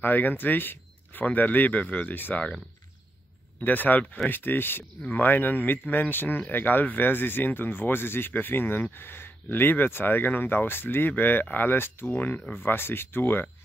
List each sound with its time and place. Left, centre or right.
0.0 s speech: left
3.6 s speech: left